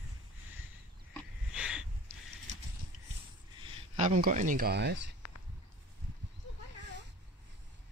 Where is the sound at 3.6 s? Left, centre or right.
Centre.